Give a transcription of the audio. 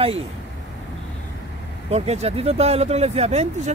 Ahí. Porque el chatito estaba del otro, le decía, vente,